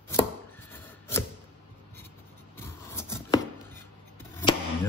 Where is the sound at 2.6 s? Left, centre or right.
Centre.